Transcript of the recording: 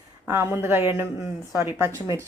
ముందుగా పచ్చిమిర్చి.